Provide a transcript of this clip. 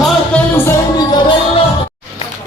Mahakali ಸೈನಿಕರೆಲ್ಲ.